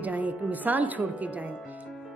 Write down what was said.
जाएं, एक मिसाल छोड़ के जाएं।